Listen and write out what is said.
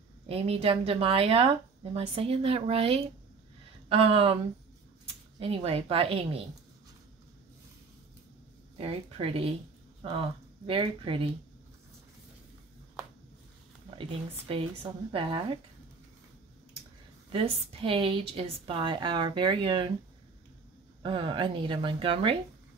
Amy Demdamaya. Am I saying that right? Anyway, by Amy. Very pretty. Oh, very pretty. Writing space on the back. This page is by our very own Anita Montgomery.